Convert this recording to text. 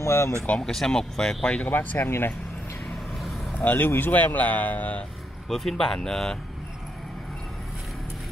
Mới có một cái xe mộc về quay cho các bác xem như này. Lưu ý giúp em là với phiên bản.